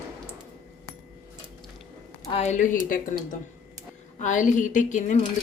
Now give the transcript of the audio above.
Oil heat ఎక్కనిద్దాం. Oil heat ఎక్కింది. ముందు.